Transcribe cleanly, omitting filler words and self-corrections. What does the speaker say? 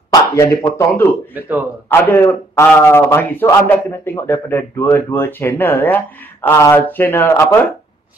Part yang dipotong tu. Betul. Ada bahagi. So anda kena tengok daripada dua-dua channel ya. Channel apa?